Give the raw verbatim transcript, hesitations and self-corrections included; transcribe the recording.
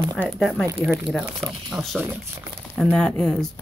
I, that might be hard to get out, so I'll show you. And that is